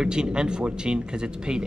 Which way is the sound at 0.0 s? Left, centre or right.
Right.